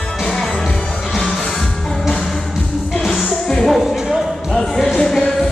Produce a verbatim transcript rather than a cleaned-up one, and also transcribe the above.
最后十秒，Last ten seconds。